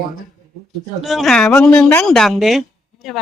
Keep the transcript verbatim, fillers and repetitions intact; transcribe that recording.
หนึ่งหาบางหนึ่งดังดังๆเด้